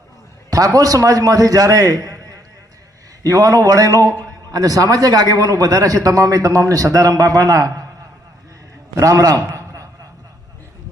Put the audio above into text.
ઠાકોર સમાજમાંથી જ્યારે યુવાનો, વડેલો અને સામાજિક આગેવાનો વધારે છે, તમામે તમામને સદારામ બાપાના રામ રામ.